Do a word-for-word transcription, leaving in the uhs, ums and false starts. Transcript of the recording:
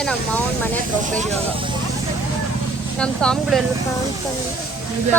ನಮ್ಮ ಮಾವನ ಮನೆ ಹತ್ರ ಹೋಗ್ಬೇಕು ಇವಾಗ. ನಮ್ಮ ಸ್ವಾಮಿಗಳೆಲ್ಲ ಕಾಣಿಸ್ತಾನೆ.